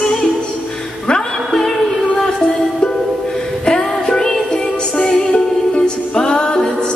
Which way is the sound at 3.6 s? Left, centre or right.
Left.